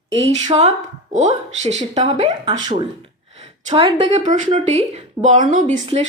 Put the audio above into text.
এই সব ও শেষেরটা হবে আসল। ছয়ের দাগে প্রশ্নটি বর্ণ বিশ্লেষণ।